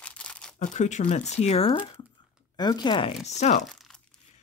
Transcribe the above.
accoutrements here. Okay, so.